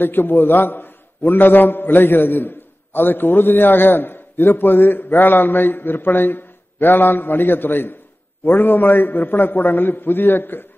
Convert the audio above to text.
கிடைக்கும் போதுதான் உன்னதம் விளைகிறது. அதற்கு உறுதுணையாக இருப்பது வேளாண்மை விற்பனை வேளாண் வணிகத்துறை. ஒழுங்குமுறை விற்பனை கூடங்களில் புதிய